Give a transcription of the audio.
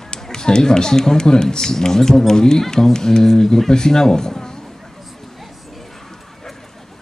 W tej właśnie konkurencji mamy powoli grupę finałową.